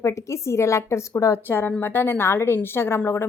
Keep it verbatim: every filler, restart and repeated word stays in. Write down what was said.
ఇప్పటికీ serial actors కూడా వచ్చారనమాట. నేను ఆల్రెడీ ఇన్స్టాగ్రామ్లో కూడా.